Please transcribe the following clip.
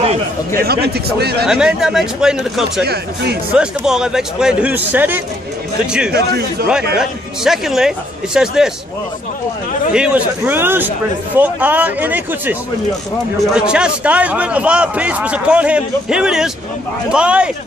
You haven't explained anything. I'm explaining the context. Yeah, please. First of all, I've explained who said it, the Jews. Right. Secondly, it says this. He was bruised for our iniquities. The chastisement of our peace was upon him. Here it is. By